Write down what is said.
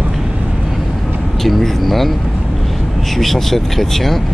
Qui est musulmane. Je suis censé être chrétien.